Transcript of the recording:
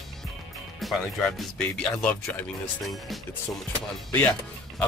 Finally drive this baby. I love driving this thing. It's so much fun. But yeah.